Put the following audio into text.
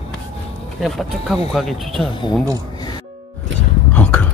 그냥 바짝하고 가기 좋잖아. 뭐 운동. 그럼.